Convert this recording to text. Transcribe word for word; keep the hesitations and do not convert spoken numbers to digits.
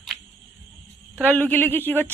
তোরা লুকিয়ে লুকিয়ে কি করছিস?